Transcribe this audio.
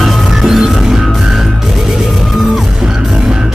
(no speech)